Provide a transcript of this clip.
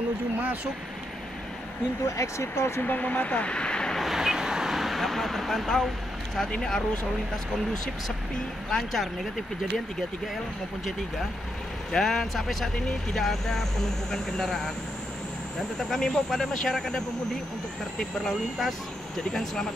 Menuju masuk pintu exit tol Simpang Pematang. Dapat terpantau saat ini arus lalu lintas kondusif, sepi, lancar, negatif kejadian 33L maupun C3. Dan sampai saat ini tidak ada penumpukan kendaraan. Dan tetap kami imbau pada masyarakat dan pemudik untuk tertib berlalu lintas, jadikan selamat.